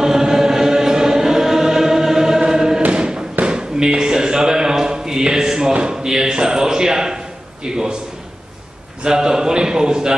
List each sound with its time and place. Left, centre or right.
0.0 s choir: centre
2.9 s thump: right
3.4 s a sound: right
9.0 s a man's voice: right